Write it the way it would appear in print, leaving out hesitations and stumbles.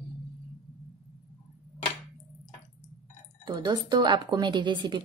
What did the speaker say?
तो दोस्तों, आपको मेरी रेसिपी